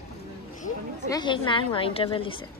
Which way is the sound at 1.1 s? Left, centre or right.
Centre.